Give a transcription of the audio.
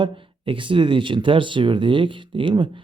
Eksi dediği için ters çevirdik. Değil mi?